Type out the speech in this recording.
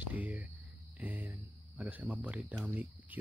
Deer, and like I said, my buddy Dominique.